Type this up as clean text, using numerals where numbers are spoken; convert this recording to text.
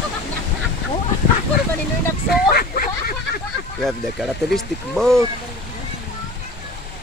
We have the characteristic boat.